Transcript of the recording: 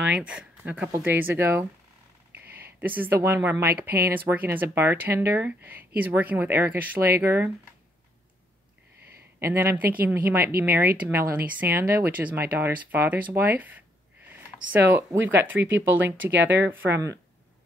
9th, a couple days ago. This is the one where Mike Payne is working as a bartender. He's working with Erica Schlager. And then I'm thinking he might be married to Melanie Sanda, which is my daughter's father's wife. So we've got three people linked together from